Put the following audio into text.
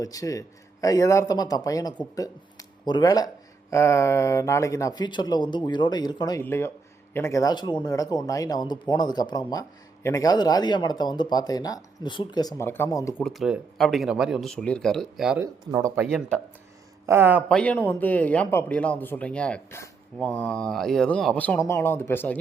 வச்சு யதார்த்தமாக தன் பையனை கூப்பிட்டு, ஒருவேளை நாளைக்கு நான் ஃப்யூச்சரில் வந்து உயிரோடு இருக்கணும் இல்லையோ, எனக்கு ஏதாச்சும் ஒன்று கிடக்க ஒன்றாகி நான் வந்து போனதுக்கப்புறமா என்னைக்காவது ராதிகா மேடத்தை வந்து பார்த்தீங்கன்னா இந்த சூட் கேஸை மறக்காமல் வந்து கொடுத்துரு அப்படிங்கிற மாதிரி வந்து சொல்லியிருக்காரு. யார்? தன்னோட பையன்கிட்ட. பையனும் வந்து ஏன்பா அப்படியெல்லாம் வந்து சொல்கிறீங்க, எதுவும் அவசரமாகலாம் வந்து பேசாதீங்க.